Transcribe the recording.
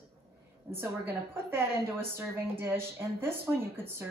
And so we're gonna put that into a serving dish, and this one you could serve.